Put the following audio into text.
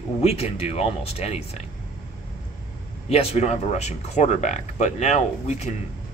We can do almost anything. Yes, we don't have a rushing quarterback, but now we can.